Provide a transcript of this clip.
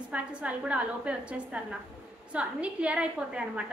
Dispatches వాళ్ళు కూడా ఆ లోపే వచ్చేస్తారు నాకు. సో అన్నీ క్లియర్ అయిపోతాయి అనమాట.